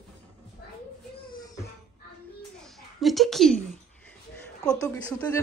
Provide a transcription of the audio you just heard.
এটা কি? কত কিছুতে যে।